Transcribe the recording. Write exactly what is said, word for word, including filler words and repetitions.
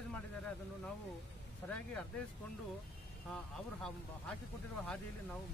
ಮಾಡಿದ್ದಾರೆ. ಅದನ್ನು ನಾವು ಸರಿಯಾಗಿ ಅರ್ಥೈಸಿಕೊಂಡು ಅವರು ಹಾಕಿಕೊಟ್ಟಿರುವ ಹಾದಿಯಲ್ಲಿ ನಾವು.